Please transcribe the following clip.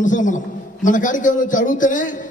మనం మన కాడికి ఎవరు వచ్చి అడిగితేనే.